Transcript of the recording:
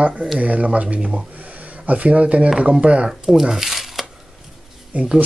lo más mínimo. Al final he tenido que comprar una, incluso.